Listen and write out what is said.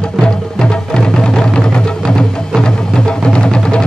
(no speech)